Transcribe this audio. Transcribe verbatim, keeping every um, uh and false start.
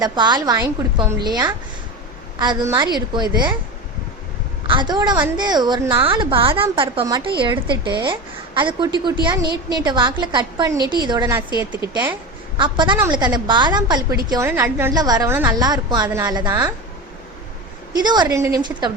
பால் வாங்கி குடிப்போம் இல்லையா, அது மாதிரி இருக்கும் இது. அதோட வந்து ஒரு நாலு பாதாம் பருப்பை மட்டும் எடுத்துட்டு அதை குட்டி குட்டியாக நீட் நீட்டை வாக்கில் கட் பண்ணிவிட்டு இதோட நான் சேர்த்துக்கிட்டேன். அப்போ தான் நம்மளுக்கு அந்த பாதாம் பால் குடிக்கணும் நடு நடுவில் வரவணும் நல்லாயிருக்கும். அதனால தான் இது ஒரு ரெண்டு நிமிஷத்துக்கு அப்படி.